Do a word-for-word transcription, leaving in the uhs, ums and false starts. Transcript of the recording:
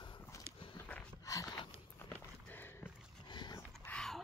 Wow.